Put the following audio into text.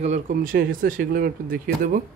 Colour combination এসেছে সেগুলো আমি একটু দেখিয়ে দেবো।